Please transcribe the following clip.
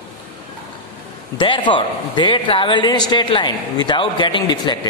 Therefore, they traveled in a straight line without getting deflected.